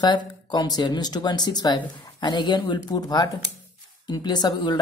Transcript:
5 comes here, means 2.65, and again we'll put what in place of, we will